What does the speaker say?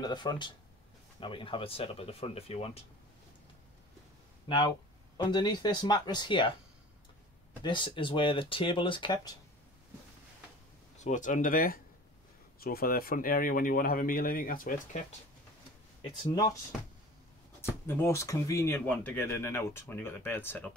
At the front. Now we can have it set up at the front if you want. Now underneath this mattress here, this is where the table is kept. So it's under there. So for the front area when you want to have a meal, I think that's where it's kept. It's not the most convenient one to get in and out when you've got the bed set up.